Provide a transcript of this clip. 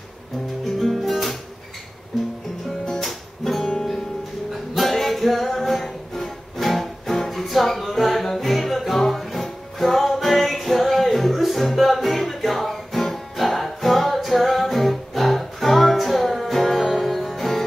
ไม่เคย ที่ทำอะไรแบบนี้มาก่อนเพราะไม่เคยรู้สึกแบบนี้มาก่อนแต่เพราะเธอแต่เพราะเธอ